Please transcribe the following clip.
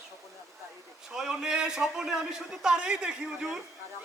শয়নে স্বপনে আমি শুধু তারেই দেখি হুজুর।